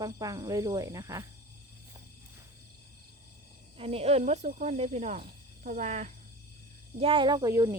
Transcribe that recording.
ปังๆรวยๆนะคะ อันนี้เอิญมดสุขคนเด้อพี่น้อง เพราะว่า ยายเราก็อยู่นี่